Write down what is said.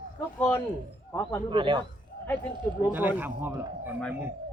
ทุกคนขอความร่วมมือนะครับให้ถึงจุดรวมพล ก่อนไม้มุม